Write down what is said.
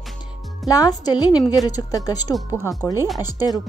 ಲಾಸ್ಟಲ್ಲಿ ನಿಮಗೆ ರುಚಿಗೆ ತಕ್ಕಷ್ಟು ಉಪ್ಪು ಹಾಕೊಳ್ಳಿ. ಅಷ್ಟೇ.